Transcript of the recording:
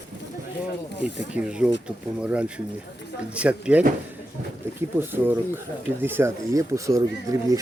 І такі жовто-помаранчеві 55, такі по 40, 50, і є по 40 дрібніші.